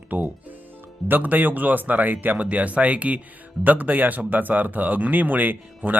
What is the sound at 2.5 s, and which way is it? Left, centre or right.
Speech, right.